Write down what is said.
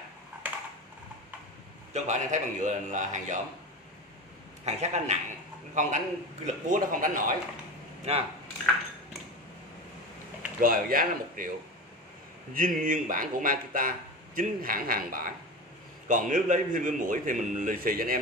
Chứ không phải anh thấy bằng nhựa là hàng dởm. Hàng sắt nó nặng, nó không đánh, cái lực búa nó không đánh nổi nha. Rồi giá nó 1 triệu, zin nguyên bản của Makita, chính hãng hàng bãi. Còn nếu lấy thêm cái mũi thì mình lì xì cho anh em.